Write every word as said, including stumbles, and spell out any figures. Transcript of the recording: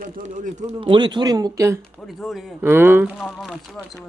둘이, 우리 둘이. 우리 둘이 먹게. 우리 둘이. 응. 그나마 찍어주고.